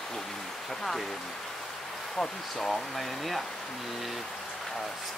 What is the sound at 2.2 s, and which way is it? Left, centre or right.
Speech, centre.